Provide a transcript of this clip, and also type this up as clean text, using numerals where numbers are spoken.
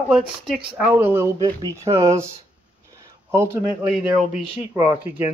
Outlet sticks out a little bit because ultimately there will be sheetrock against.